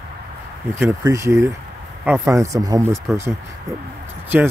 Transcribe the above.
and can appreciate it. I'll find some homeless person. Just.